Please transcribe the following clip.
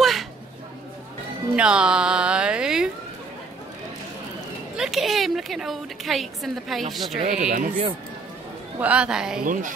No. Look at him looking at all the cakes and the pastries. I've never heard of them, have you? What are they? Lunch.